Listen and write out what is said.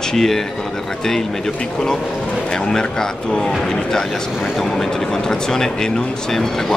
CIE, quello del retail medio-piccolo, è un mercato in Italia sicuramente è un momento di contrazione e non sempre guarda.